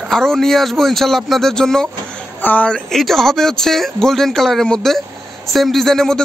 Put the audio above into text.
আরও নিয়ে আসবো ইনশাল্লাহ আপনাদের জন্য। আর এইটা হবে হচ্ছে গোল্ডেন কালারের মধ্যে, সেম ডিজাইনের মধ্যে।